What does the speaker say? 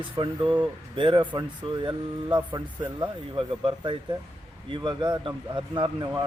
Fund, ಬೇರೆ funds, ಎಲ್ಲ funds ಎಲ್ಲ ಇವಾಗ ಬರ್ತೈತೆ. ಇವಾಗ ನಮ್ಮ 16ನೇ.